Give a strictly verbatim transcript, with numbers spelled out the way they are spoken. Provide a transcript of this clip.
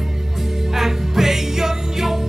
En bijen.